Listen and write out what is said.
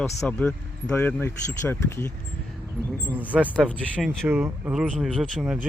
Osoby do jednej przyczepki. Zestaw 10 różnych rzeczy na